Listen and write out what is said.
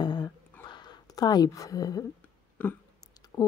طايب.